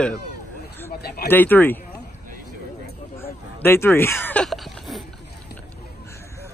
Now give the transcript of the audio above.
Day three. Day three.